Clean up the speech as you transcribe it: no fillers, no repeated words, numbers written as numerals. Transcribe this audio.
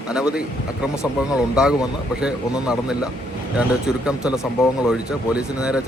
അനവധി അക്രമ സംഭവങ്ങൾ ഉണ്ടാകുമെന്ന്. പക്ഷേ ഒന്നും നടന്നില്ല. രണ്ട് ചുരുക്കം ചില സംഭവങ്ങൾ ഒഴിച്ച് പോലീസിന് നേരെ.